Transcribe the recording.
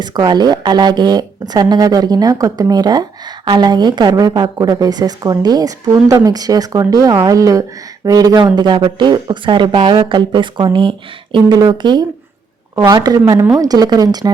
వేసుకోవాలి. అలాగే సన్నగా తరిగిన కొత్తిమీర, అలాగే కరివేపాకు కూడా వేసేసుకోండి. స్పూన్తో మిక్స్ చేసుకోండి. ఆయిల్ వేడిగా ఉంది కాబట్టి ఒకసారి బాగా కలిపేసుకొని ఇందులోకి వాటర్ మనము జీలకరించిన.